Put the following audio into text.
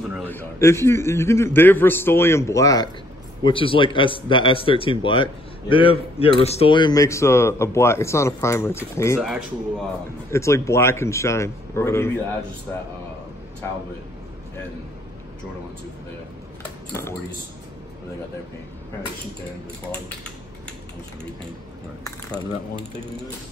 Really dark. If you can do, they have Rust-Oleum black, which is like that S13 black. Yeah. They have, yeah, Rust-Oleum makes a black. It's not a primer, it's a paint. It's the actual. It's like black and shine. Or whatever. Give you the address that Talbot and Jordan went to for their 240s, where they got their paint. Apparently, cheap there and good quality. I'm just gonna repaint. Right. Primer that one thing.